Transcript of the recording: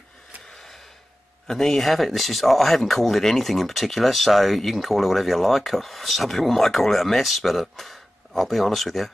And there you have it. This is, I haven't called it anything in particular, so you can call it whatever you like. Some people might call it a mess, but I'll be honest with you,